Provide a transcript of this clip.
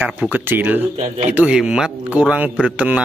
Karbu kecil itu hemat, kurang bertenaga.